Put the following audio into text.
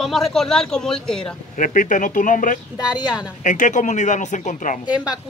Vamos a recordar cómo él era. Repítenos tu nombre. Dariana. ¿En qué comunidad nos encontramos? En Bakú.